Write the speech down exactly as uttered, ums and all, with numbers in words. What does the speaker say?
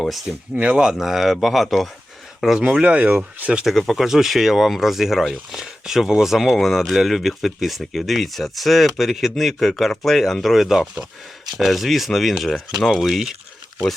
Ось. Ладно, багато розмовляю, все ж таки покажу, що я вам розіграю, що було замовлено для любих підписників. Дивіться, це перехідник CarPlay Android Auto. Е, Звісно, він же новий. Ось.